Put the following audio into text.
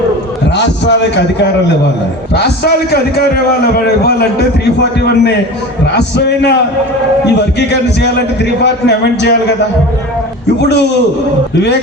రాష్ట్రాలకు అధికారాలు ఇవ్వాలి. రాష్ట్రాలకి అధికారం ఇవ్వాలంటే 341 రాష్ట్రమైన ఈ వర్గీకరణ చేయాలంటే 340ని అమెండ్ చేయాలి కదా. ఇప్పుడు.